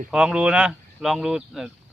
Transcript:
ลองดูนะ ลองดู